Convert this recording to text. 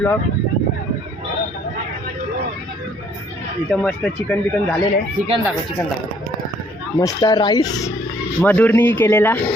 Blog. इथं मस्त chicken बिकन झालेलं आहे. चिकन दाखव, चिकन दाखव. मस्त राईस मधुरनी केलेला.